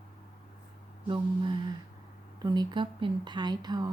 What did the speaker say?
ลงมา ตรงนี้ก็เป็นท้ายทอย